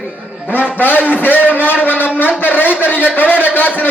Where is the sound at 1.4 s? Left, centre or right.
Left.